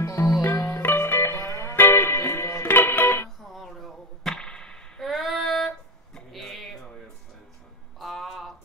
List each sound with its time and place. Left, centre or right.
0.0 s music: left
0.6 s music: left
3.4 s a sound: centre
5.0 s female singing: centre
6.3 s music: centre
8.0 s a sound: centre